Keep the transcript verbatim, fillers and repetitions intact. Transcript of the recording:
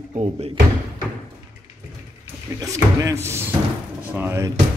All big. Let's get this side.